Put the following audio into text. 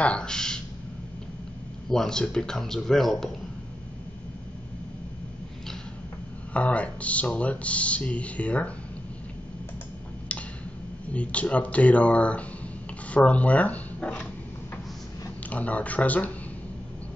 Cache once it becomes available. All right, so let's see here. We need to update our firmware on our Trezor.